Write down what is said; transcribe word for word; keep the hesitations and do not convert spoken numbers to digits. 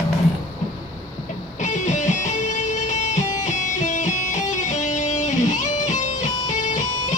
(no speech)